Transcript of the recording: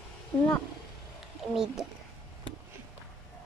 No. I made.